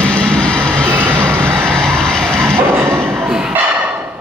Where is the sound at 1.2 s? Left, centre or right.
Centre.